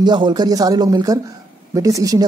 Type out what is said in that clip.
होलकर, ये सारे लोग मिलकर ब्रिटिश ईस्ट इंडिया।